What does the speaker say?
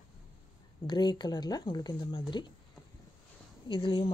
Grey கலரில் உங்களுக்கு இந்த மாதிரி. இதுலேயும்.